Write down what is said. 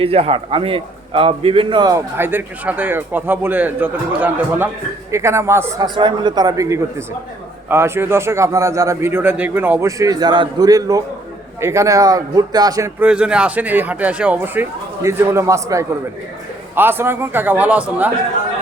এই যে হাট, আমি বিভিন্ন ভাইদের সাথে কথা বলে যতটুকু জানতে পারলাম, এখানে মাছ সাশ্রয় মূল্যে তারা বিক্রি করতেছে। সেই দর্শক, আপনারা যারা ভিডিওটা দেখবেন অবশ্যই যারা দূরের লোক এখানে ঘুরতে আসেন, প্রয়োজনে আসেন, এই হাটে এসে অবশ্যই ন্যায্য মূল্যে মাছ ক্রয় করবেন। আসসালামু আলাইকুম কাকা, ভালো আছেন না?